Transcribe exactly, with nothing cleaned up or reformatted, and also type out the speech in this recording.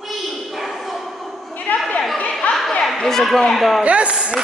Get up there. Get up there. He's a grown dog. Yes.